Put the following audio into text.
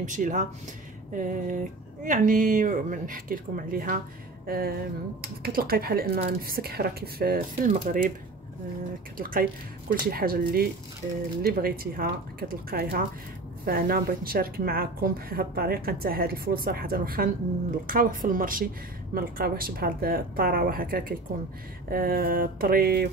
يمشي لها. يعني نحكي لكم عليها. كتلقاي بحال ان نفسك راكي في المغرب، كتلقاي كلشي حاجة اللي بغيتيها كتلقايها. فأنا بغيت نشارك معكم هاد الطريقة نتاع هاد الفول. صراحة واخا نلقاوه في ال marché ما نلقاوهش بهاد الطراوه هكا، كيكون طري.